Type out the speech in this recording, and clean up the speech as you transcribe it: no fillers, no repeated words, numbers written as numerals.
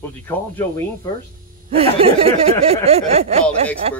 Well, did you call Jolene first? Call the expert.